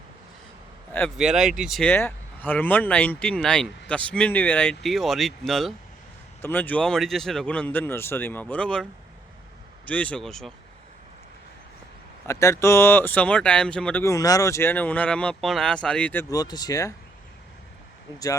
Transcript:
એ variety છે હરમન 99, કાશ્મીરની variety original તમને જોવા મળી જશે રઘુનંદન નર્સરીમાં, બરોબર? જોઈ શકો છો. અત્યારે તો સમર ટાઈમ છે, મતલબ કે ઉનાળો છે અને ઉનાળામાં પણ આ સારી રીતે ગ્રોથ છે. ઝાડ.